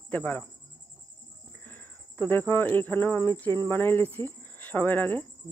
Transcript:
পারো। তো দেখো, এখানেও আমি চেন বানাই লিছি সবার আগে।